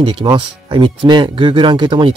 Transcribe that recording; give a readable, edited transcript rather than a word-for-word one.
できます。はい、3つ目、Google アンケートモニタ。